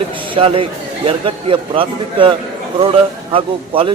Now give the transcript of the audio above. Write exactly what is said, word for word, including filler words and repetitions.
ಶಾಲೆ, ಯರಗಟ್ಟಿಯ ಪ್ರಾಥಮಿಕ, ಪ್ರೌಢ ಹಾಗೂ ಕಾಲೇಜು.